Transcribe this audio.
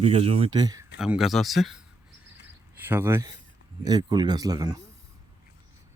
বিঘা জমিতে আম গাছ আছে, সাথে এই কুল গাছ লাগানো।